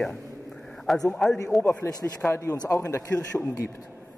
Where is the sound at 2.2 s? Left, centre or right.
Left.